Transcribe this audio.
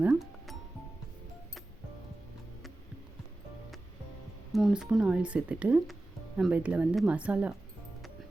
3 spoon oil சேர்த்துட்டு நம்ம இதில் வந்து மசாலா.